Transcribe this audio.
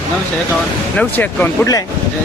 951. 951. कुठले आहे?